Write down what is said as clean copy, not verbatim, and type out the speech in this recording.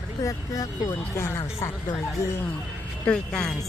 เพื่อเกื้อกูลแก่เหล่าสัตว์โดยยิ่ง โดยการ